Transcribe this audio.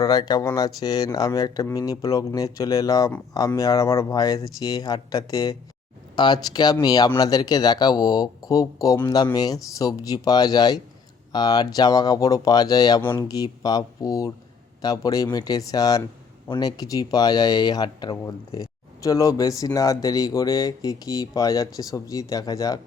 আপনারা কেমন আছেন? আমি একটা মিনি ব্লগ নিয়ে চলে এলাম। আমি আর আমার ভাই এসেছি এই হাটটাতে। আজকে আমি আপনাদেরকে দেখাবো খুব কম দামে সবজি পাওয়া যায় আর জামা কাপড়ও পাওয়া যায়, এমনকি পাঁপড়, তারপরে ইমিটেশান, অনেক কিছুই পাওয়া যায় এই হাটটার মধ্যে। চলো বেশি না দেরি করে কি কি পাওয়া যাচ্ছে সবজি দেখা যাক।